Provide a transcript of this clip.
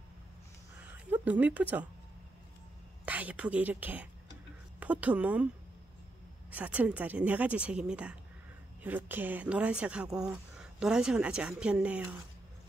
이거 너무 예쁘죠? 다 예쁘게 이렇게 포토몸 4,000원짜리 4가지 색입니다. 이렇게 노란색하고, 노란색은 아직 안 폈네요.